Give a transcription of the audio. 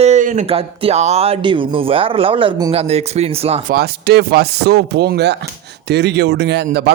கத்தி ஆடி இன்னும் வேறு லெவலில் இருக்குங்க அந்த எக்ஸ்பீரியன்ஸ்லாம். First day first show போங்க, தெரிக்க விடுங்க. இந்த படம்.